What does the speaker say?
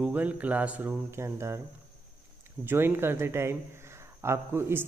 Google classroom के अंदर join करते टाइम आपको इस